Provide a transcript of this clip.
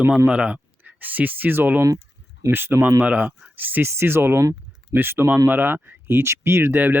Müslümanlara, siz siz olun Müslümanlara, siz siz olun Müslümanlara, hiçbir devlet.